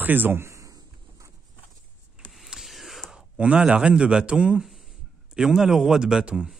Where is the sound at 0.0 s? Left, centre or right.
Right.